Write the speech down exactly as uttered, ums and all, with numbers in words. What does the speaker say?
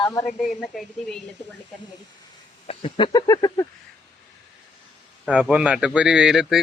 ഗ്ലാമറുണ്ട് എന്ന് കരുതി വെയിലത്ത് കൊള്ളിക്കാൻ വേണ്ടി. അപ്പൊ നട്ടപ്പൊരി വെയിലത്ത്.